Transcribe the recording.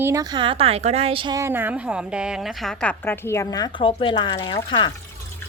นี่นะคะต่ายก็ได้แช่น้ำหอมแดงนะคะ กับกระเทียมนะ ครบเวลาแล้วค่ะ